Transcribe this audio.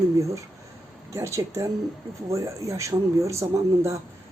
Gerçekten bu yaşanmıyor. Zamanında.